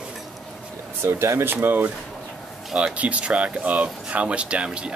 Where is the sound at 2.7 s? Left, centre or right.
Right.